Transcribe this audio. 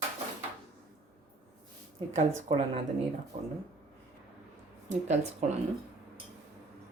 ಈಗ ಕಲಿಸ್ಕೊಳ್ಳೋಣ. ಅದು ನೀರು ಹಾಕ್ಕೊಂಡು ಈಗ ಕಲಿಸ್ಕೊಳ್ಳೋಣ.